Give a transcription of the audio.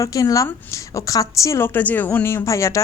কিনলাম, ও খাচ্ছি, লোকটা যে উনি ভাইয়াটা।